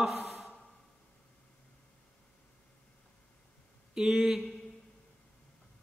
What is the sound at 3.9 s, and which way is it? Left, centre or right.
Speech, centre.